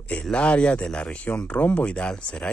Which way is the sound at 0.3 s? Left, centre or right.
Left.